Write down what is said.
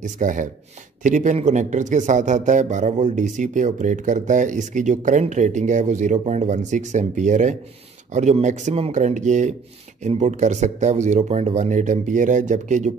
इसका है। 3 pin connectors के साथ आता है, 12 वोल्ट DC पे ऑपरेट करता है। इसकी जो करंट रेटिंग है वो 0.16 एम्पियर है और जो मैक्सिमम करंट ये इनपुट कर सकता है वो 0.18 एम्पियर है, जबकि जो